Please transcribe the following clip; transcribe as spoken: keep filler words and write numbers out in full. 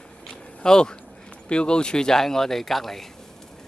好，標高處就喺我哋隔離。